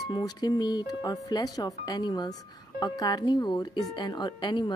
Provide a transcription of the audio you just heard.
Mostly meat or flesh of animals. A carnivore is an animal.